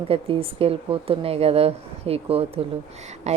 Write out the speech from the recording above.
ఇంకా తీసుకెళ్ళిపోతున్నాయి కదా ఈ కోతులు.